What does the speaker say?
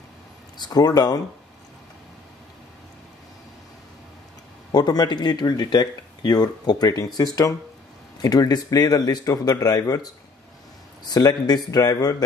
Scroll down. Automatically it will detect your operating system. It will display the list of the drivers. Select this driver.